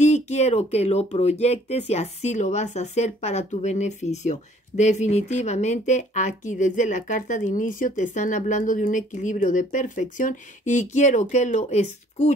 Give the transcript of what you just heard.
Quiero que lo proyectes y así lo vas a hacer para tu beneficio. Definitivamente aquí desde la carta de inicio te están hablando de un equilibrio de perfección y quiero que lo escuches.